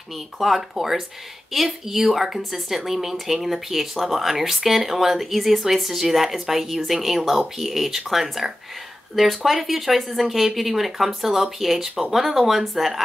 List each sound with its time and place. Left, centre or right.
0.4 s speech: centre